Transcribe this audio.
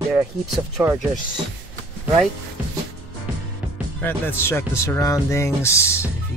There are heaps of chargers, right? Right, let's check the surroundings. If you